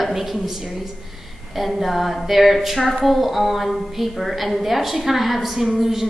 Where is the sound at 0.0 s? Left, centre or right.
Centre.